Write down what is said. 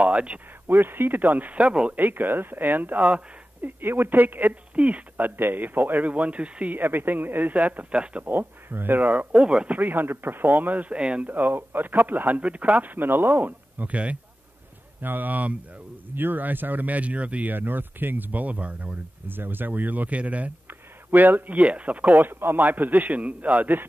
Lodge. We're seated on several acres, and it would take at least a day for everyone to see everything that is at the festival. Right. There are over 300 performers and a couple of hundred craftsmen alone. Okay. Now, I would imagine you're at the North Kings Boulevard. Was that where you're located at? Well, yes, of course. My position, this